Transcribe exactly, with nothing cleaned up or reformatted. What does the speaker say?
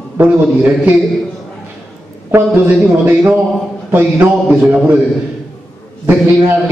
Volevo dire che quando si dicono dei no, poi i no bisogna pure declinarli.